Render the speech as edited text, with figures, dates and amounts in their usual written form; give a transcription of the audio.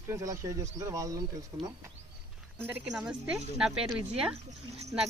Experience ఎలా share చేసుకుంటారో వాళ్ళని తెలుసుకుందాం. అందరికీ నమస్తే, నా పేరు విజయ. నా